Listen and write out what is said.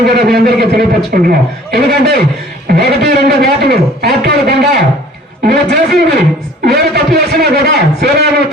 కూడా మీ అందరికీ తెలియపరచుకుంటున్నాం. ఎందుకంటే 1-2 మాటలు మాట్లాడకుండా నువ్వు చేసింది నేను తప్పు చేసినా కూడా సేనాను.